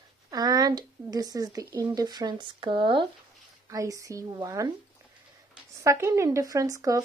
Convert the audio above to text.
And this is the indifference curve IC1. Second indifference curve